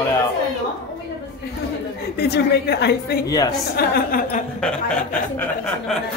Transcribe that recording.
Out. Did you make the icing? Yes.